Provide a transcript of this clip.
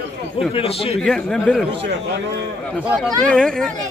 Δεν πήρες.